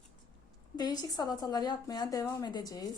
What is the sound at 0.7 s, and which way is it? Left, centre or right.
A woman's voice, centre.